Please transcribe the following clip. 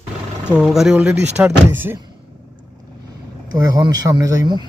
তো গাড়ি already start দিয়েছি, তো এখন সামনে যাইমু।